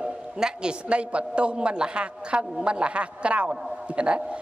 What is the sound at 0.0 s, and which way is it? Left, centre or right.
A man's voice, right.